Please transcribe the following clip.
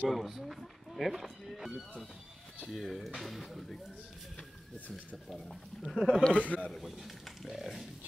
Huevos. ¿Eh? Sí, buenos colectas. Ya se me está parando. Ah, revuelto.